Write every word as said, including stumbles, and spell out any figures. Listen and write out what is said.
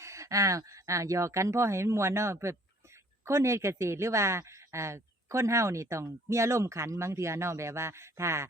อ้าวอ้าวหยอกกันพอให้มันม่วนเนาะแบบ คนเฮ็ดเกษตรหรือว่าอ่าคนเฮานี่ต้องมีอารมณ์ขันบางเทื่อเนาะแบบว่าถ้า